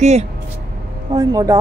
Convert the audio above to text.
Kia. Thôi màu đỏ.